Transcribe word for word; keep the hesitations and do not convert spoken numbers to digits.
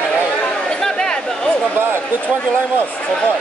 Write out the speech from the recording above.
It's not bad, but oh. It's not bad. Which one do you like most so far?